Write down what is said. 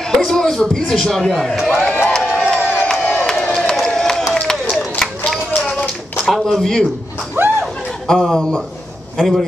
Make some noise for Pizza Shop Guy. I love you. Anybody?